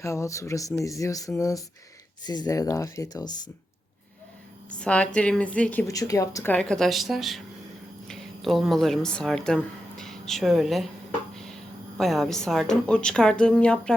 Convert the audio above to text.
Kahvaltı sofrasında izliyorsanız sizlere de afiyet olsun. Saatlerimizi 2:30 yaptık arkadaşlar. Dolmalarımı sardım. Şöyle bayağı bir sardım. O çıkardığım yaprak.